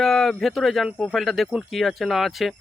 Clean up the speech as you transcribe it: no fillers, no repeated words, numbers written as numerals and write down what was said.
ভেতরে যান, প্রোফাইলটা দেখুন কি আছে না আছে।